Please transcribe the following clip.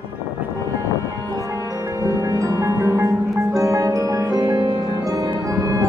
(no speech)